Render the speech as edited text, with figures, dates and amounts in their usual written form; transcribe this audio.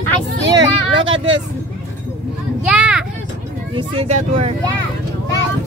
I see that. Here, Look at this. Yeah. You see that where? Yeah.